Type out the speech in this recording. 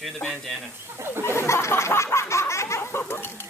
To the bandana.